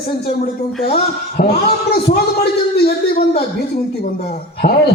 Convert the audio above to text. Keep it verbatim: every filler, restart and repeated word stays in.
ಸಂಚಾರ ಮಾಡಿಕೊಂತ ಮಾಳಪ್ಪನ ಸೋದ ಮಾಡ್ಕೊಂತ ಎಲ್ಲಿ ಬಂದ? ಬೀಜ ಗುಂತಿ ಬಂದ. ಹೌದು.